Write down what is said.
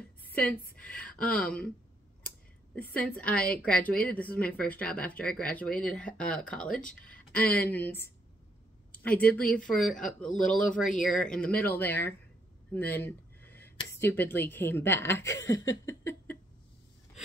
Since I graduated. This was my first job after I graduated college, and I did leave for a little over a year in the middle there, and then stupidly came back.